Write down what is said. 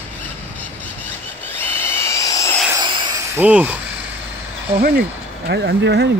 오. 형님, 안 돼요, 형님.